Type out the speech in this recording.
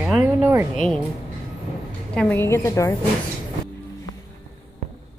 I don't even know her name. Tammy, can you get the door, please?